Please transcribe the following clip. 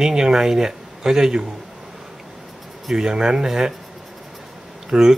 นิ่งยังไงเนี่ยก็จะอยู่อย่างนั้นนะฮะ หรือ